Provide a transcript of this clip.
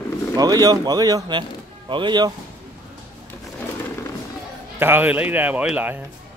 Bỏ cái vô, bỏ cái vô nè, bỏ cái vô. Trời, lấy ra bỏ lại hả?